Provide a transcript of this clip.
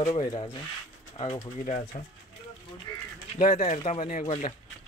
भइरहेछ, आगो फुकिरहेछ। ल यता हेर त पनि एकपल्ट।